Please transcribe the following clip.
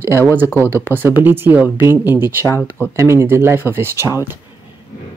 what's it called, the possibility of being in the child, of, I mean, in the life of his child.